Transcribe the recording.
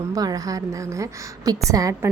ரொம்ப அழகாக இருந்தாங்க. Fix add.